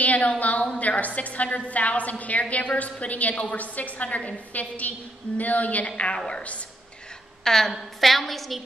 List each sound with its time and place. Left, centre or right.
0.0 s a sound: left
0.4 s a woman's voice: left
7.4 s a woman's voice: centre